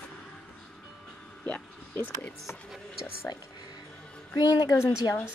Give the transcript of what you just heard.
Yeah, basically it's just like green that goes into yellow.